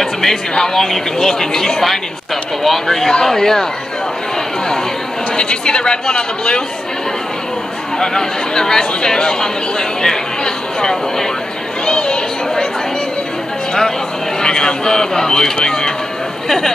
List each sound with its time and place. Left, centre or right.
0.0 s speech: centre
5.3 s speech: left
8.0 s speech: centre
11.8 s chatter: left
14.4 s speech: left